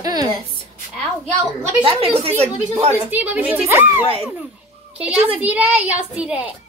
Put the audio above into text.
Yes. Ow, yo, let me show this steam. Let me show this steam. Let me show this bread. Can y'all see that? Y'all see that?